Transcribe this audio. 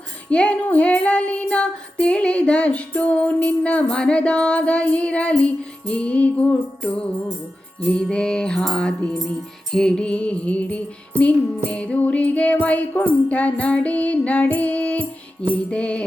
ಏನು ಹೇಳಲಿನ ತಿಳಿದಷ್ಟು, ನಿನ್ನ ಮನದಾಗ ಇರಲಿ ಈ ಗುಟ್ಟು. ಇದೇ ಹಾದಿನಿ ಹಿಡಿ ಹಿಡಿ, ನಿನ್ನೆದುರಿಗೆ ವೈಕುಂಠ ನಡಿ ನಡಿ. ಇದೇ.